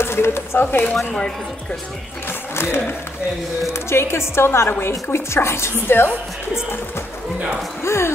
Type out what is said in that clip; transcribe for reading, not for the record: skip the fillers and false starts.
To do with themselves. Okay, one more because it's Christmas. Yeah, and Jake is still not awake. We've tried. Still? No.